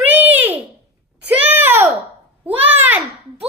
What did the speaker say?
3, 2, 1.